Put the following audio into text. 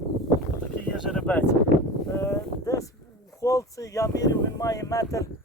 Такий є жеребець. Десь у холці я міряв, він має метр.